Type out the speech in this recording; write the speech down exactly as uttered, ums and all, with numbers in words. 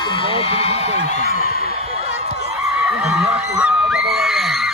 Gold presentation. On behalf of the I A A M.